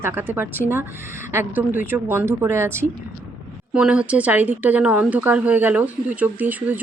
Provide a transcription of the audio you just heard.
তাকাতে পারছি না, একদম দুই চোখ বন্ধ করে আছি। মনে হচ্ছে চারিদিকটা যেন অন্ধকার হয়ে গেল, দুই চোখ দিয়ে শুধু।